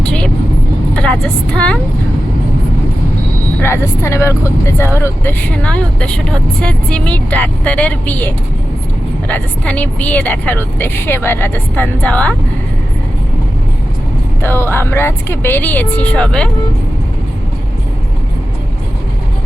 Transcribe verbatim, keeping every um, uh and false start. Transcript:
Trip Rajasthan. Rajasthan এবার ঘুরতে যাওয়ার উদ্দেশ্যে নয়, উদ্দেশ্যটা হচ্ছে জিমির ডাক্তারের বিয়ে, রাজস্থানি বিয়ে দেখার উদ্দেশ্যে এবার রাজস্থান যাওয়া। তো আমরা আজকে বেরিয়েছি সবে।